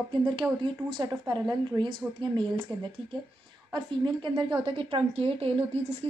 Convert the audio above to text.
के अंदर क्या होती है, 2 set of parallel raise होती हैं मेल्स के अंदर, ठीक है। और फीमेल के अंदर क्या होता है कि ट्रंकेट टेल होती है जिसकी